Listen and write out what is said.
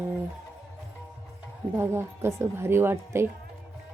बघा कसं भारी वाटतंय.